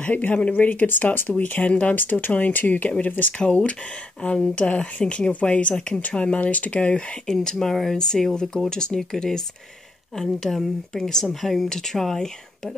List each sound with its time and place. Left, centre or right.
0.0 s a woman's voice: left
7.2 s speech: centre